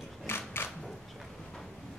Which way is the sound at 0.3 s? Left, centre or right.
Left.